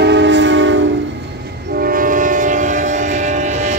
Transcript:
(no speech)